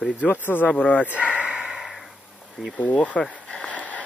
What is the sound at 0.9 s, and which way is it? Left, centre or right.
Speech, left.